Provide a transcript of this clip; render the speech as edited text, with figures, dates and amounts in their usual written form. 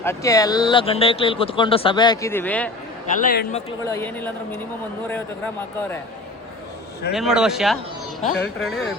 ಅದಕ್ಕೆ ಎಲ್ಲ ಗಂಡ ಇಲ್ಲಿ ಕುತ್ಕೊಂಡು ಸಭೆ ಹಾಕಿದೀವಿ. ಎಲ್ಲ ಹೆಣ್ಮಕ್ಳುಗಳು ಏನಿಲ್ಲ ಅಂದ್ರೆ ಮಿನಿಮಮ್ ಒಂದು 150 ಗ್ರಾಮ್ ಹಾಕವ್ರೆ. ಏನ್ ಮಾಡುವ ವರ್ಷ? Shirt ready.